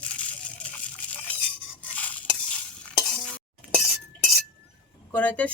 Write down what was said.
কড়াইতে।